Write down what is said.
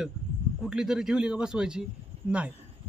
कुठली तरी ठेवली का बसवायची नाही.